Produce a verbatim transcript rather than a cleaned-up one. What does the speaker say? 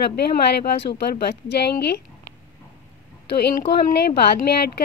मुरब्बे हमारे पास ऊपर बच जाएंगे, तो इनको हमने बाद में ऐड कर।